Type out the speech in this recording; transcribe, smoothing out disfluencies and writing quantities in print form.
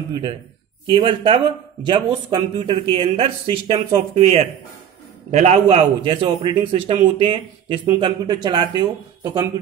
Computer. केवल तब जब उस कंप्यूटर के अंदर सिस्टम सॉफ्टवेयर डला हुआ हो, जैसे ऑपरेटिंग सिस्टम होते हैं जिस तुम कंप्यूटर चलाते हो तो कंप्यूटर।